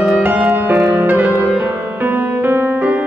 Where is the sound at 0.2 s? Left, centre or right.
Right.